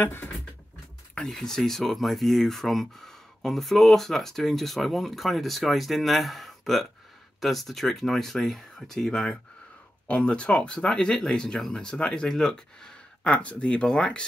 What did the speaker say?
And you can see sort of my view from on the floor. So that's doing just what I want, kind of disguised in there, but does the trick nicely with Tebow on the top. So that is it, ladies and gentlemen. So that is a look at the Black